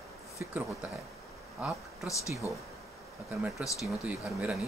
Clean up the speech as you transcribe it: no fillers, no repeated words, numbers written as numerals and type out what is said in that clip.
फ़िक्र होता है। आप ट्रस्टी हो, अगर मैं ट्रस्टी हूँ तो ये घर मेरा नहीं।